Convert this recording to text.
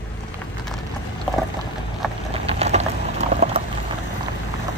(no speech)